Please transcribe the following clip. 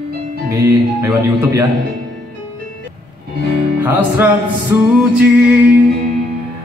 Ini lewat YouTube ya. Hasrat suci.